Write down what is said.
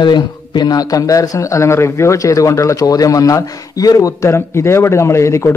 പിന്നെ കമ്പാരിസൺ അല്ലെങ്കിൽ റിവ്യൂ ചെയ്തുകൊണ്ടുള്ള ചോദ്യം വന്നാൽ ഈ ഒരു ഉത്തരം ഇതേപടി നമ്മൾ എഴുതി.